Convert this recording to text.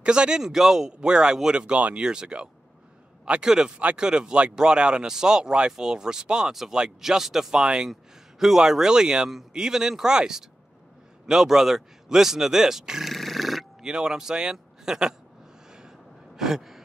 Because I didn't go where I would have gone years ago. I could have like brought out an assault rifle of response of like justifying who I really am, even in Christ. No, brother, listen to this. You know what I'm saying?